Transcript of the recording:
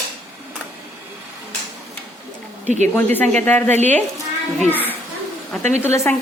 ठीक आहे, कोणती संख्या तयार झाली आहे? 20. आता मी तुला संख्या.